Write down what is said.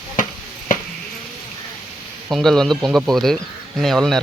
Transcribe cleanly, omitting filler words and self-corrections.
பொங்கல் வந்து பொங்க போகுது. இன்னும் எவ்வளோ நேரம்?